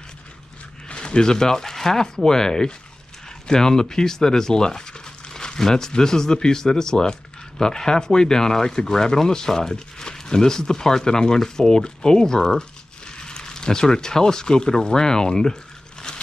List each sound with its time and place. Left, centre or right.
0.8 s speech: left